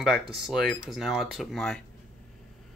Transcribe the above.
Back to sleep because now I took my.